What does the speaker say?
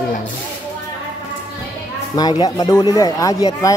หลัง มาอีกแล้ว มาดูเรื่อยๆ เหยียดไป